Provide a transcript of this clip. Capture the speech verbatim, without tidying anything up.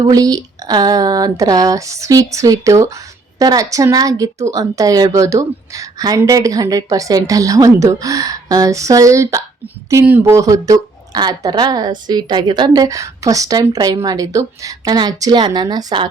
ಹುಳಿ, ಒಂಥರ sweet sweet ಥರ ಚೆನ್ನಾಗಿತ್ತು ಅಂತ ಹೇಳ್ಬೋದು. ಹಂಡ್ರೆಡ್ಗೆ ಹಂಡ್ರೆಡ್ ಪರ್ಸೆಂಟ್ ಅಲ್ಲ, ಒಂದು ಸ್ವಲ್ಪ ತಿನ್ಬಹುದು ಆ ಥರ ಸ್ವೀಟ್ ಆಗಿತ್ತು. ಅಂದರೆ first time try ಮಾಡಿದ್ದು ನಾನು. ಆ್ಯಕ್ಚುಲಿ ಅನಾನಸ್.